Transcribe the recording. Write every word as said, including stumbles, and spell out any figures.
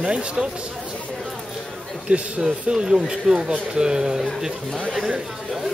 Nijstad. Het is uh, veel jong spul wat uh, dit gemaakt heeft.